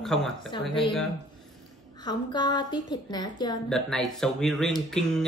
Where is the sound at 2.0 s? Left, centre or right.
Centre.